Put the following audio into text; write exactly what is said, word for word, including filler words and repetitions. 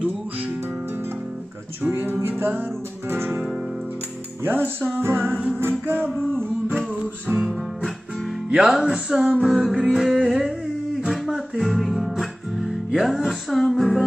Duši, kad čujem gitaru u noći, ja sam vagabundov sin, ja sam grijeh materi, ja sam.